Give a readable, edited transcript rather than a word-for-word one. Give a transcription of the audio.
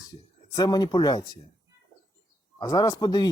Це маніпуляція. А зараз подивіться.